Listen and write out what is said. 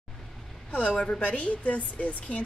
Hello everybody, this is